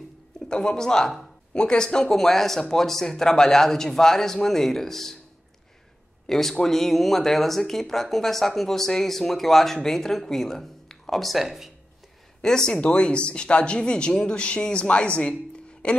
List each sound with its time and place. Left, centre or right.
0.5 s speech: centre
6.2 s speech: centre
12.4 s speech: centre